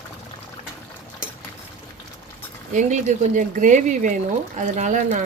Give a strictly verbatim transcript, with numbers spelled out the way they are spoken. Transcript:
எங்களுக்கு கொஞ்சம் கிரேவி வேணும், அதனால் நான்.